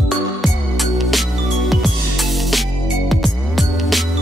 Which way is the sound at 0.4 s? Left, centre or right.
Centre.